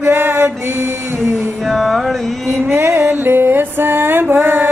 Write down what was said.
दियाली मेले से।